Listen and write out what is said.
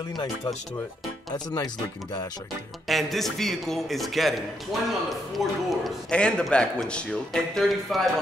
Really nice touch to it. That's a nice looking dash right there. And this vehicle is getting 20 on the four doors and the back windshield and 35 on